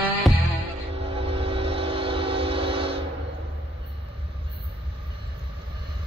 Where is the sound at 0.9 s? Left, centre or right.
Centre.